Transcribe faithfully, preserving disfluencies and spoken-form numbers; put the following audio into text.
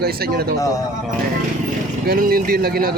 Guys, sa inyo na daw to. Oo. Ganun yung deal na ginagawa.